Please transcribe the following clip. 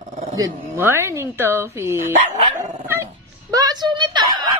Good morning, Toffee. Ay, baka sungit ah.